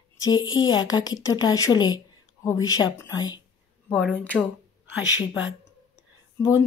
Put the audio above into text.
যে এই একাকিত্বটা আসলে অভিশাপ নয়, বরঞ্চ আশীর্বাদ। বন্ধু।